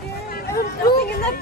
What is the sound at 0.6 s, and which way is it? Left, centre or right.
Speech, left.